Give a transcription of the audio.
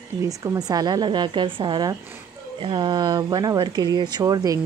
इसको मसाला लगाकर सारा 1 आवर के लिए छोड़ देंगे।